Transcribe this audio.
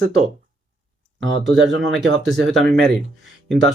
তো তো যার জন্য অনেকে ভাবতেছে হয়তো আমি ম্যারিড, কিন্তু।